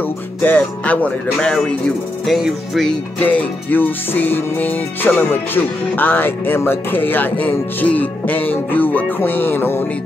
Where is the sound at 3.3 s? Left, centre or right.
Left.